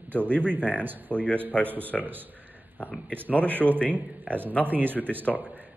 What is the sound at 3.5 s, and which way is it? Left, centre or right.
Speech, right.